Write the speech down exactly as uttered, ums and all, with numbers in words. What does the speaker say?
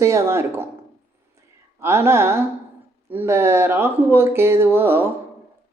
தான் இருக்கும். ஆனால் இந்த ராகுவோ கேதுவோ.